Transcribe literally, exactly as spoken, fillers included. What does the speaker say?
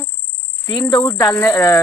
तीन डोस डालने।